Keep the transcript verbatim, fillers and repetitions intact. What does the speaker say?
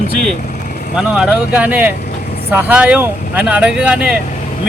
నుంచి మనం అడగగానే, సహాయం అని అడగగానే.